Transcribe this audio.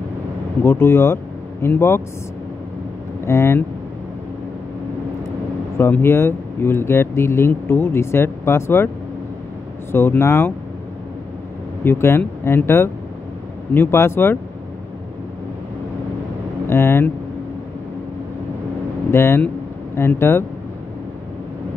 Go to your inbox and from here you will get the link to reset password. So now you can enter new password and then enter.